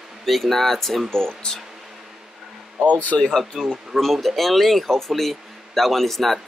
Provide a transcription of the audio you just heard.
Big nuts and bolts. Also, you have to remove the endlink. Hopefully that one is not